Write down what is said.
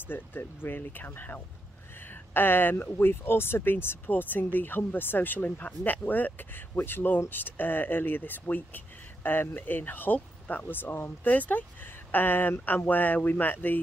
That really can help. We've also been supporting the Humber Social Impact Network, which launched earlier this week in Hull. That was on Thursday, and where we met the